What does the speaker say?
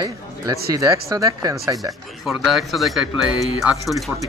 Let's see the extra deck and side deck. For the extra deck I play actually 40.